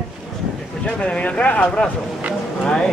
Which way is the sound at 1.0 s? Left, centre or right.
Centre.